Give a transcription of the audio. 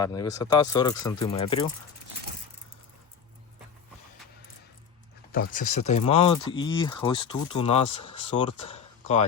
Висота 40 см. Так, це все тайм-аут. І ось тут у нас сорт.